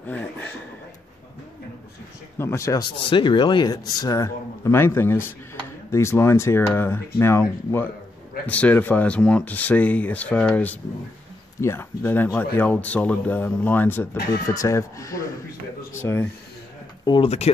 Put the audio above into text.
Right. Not much else to see really. It's the main thing is these lines here are now what the certifiers want to see as far as, yeah, they don't like the old solid lines that the Bedfords have. So all of the kit.